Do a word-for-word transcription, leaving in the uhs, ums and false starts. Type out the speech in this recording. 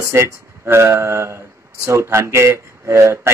तसेच सौ ठाणगे ताई.